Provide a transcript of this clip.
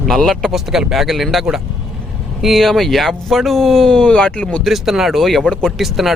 నల్లట్ట పుస్తకాలు బ్యాగుల నిండా కూడా. ఎవడు వాటిని ముద్రిస్తున్నాడో, ఎవడు కొట్టిస్తున్నాడో.